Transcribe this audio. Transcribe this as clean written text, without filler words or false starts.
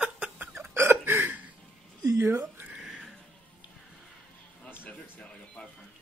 Yeah. Oh, Cedric's got like a 5.